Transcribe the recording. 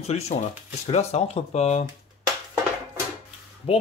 Une solution là, parce que là ça rentre pas. Bon.